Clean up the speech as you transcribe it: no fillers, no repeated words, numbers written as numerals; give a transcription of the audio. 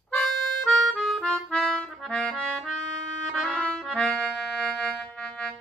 (no speech)